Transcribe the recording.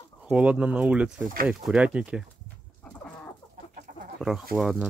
Холодно на улице, да и в курятнике прохладно.